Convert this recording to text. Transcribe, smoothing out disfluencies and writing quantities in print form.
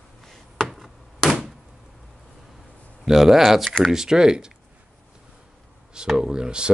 Now that's pretty straight. So we're going to set